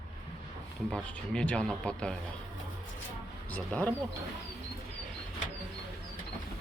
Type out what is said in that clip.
Zobaczcie, miedziana patelnia. Za darmo?